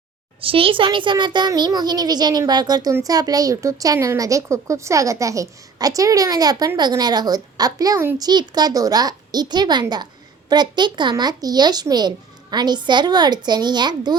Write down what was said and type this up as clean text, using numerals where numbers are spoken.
श्री स्वामी समर्थ. मी मोहिनी विजय निंबाळकर, तुमचं आपल्या यूट्यूब चॅनलमध्ये खूप खूप स्वागत आहे. आजच्या व्हिडिओमध्ये आपण बघणार आहोत, आपल्या उंची इतका दोरा इथे बांधा, प्रत्येक कामात यश मिळेल आणि सर्व अडचणी ह्या दूर.